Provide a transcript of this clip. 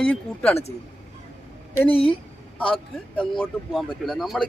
കൂട്ടാണ് ചെയ്യുന്നത്. ഇനി ഈ ആക്ക് എങ്ങോട്ടും പോകാൻ പറ്റില്ല. നമ്മൾ.